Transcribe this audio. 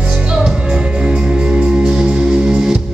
Glory.